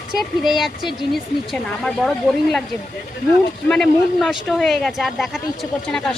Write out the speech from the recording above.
ফিরে যাচ্ছে, জিনিস নিচ্ছে না। আমার বড় বোরিং লাগছে, মুড নষ্ট হয়ে গেছে, আর দেখাতে ইচ্ছে করছে না।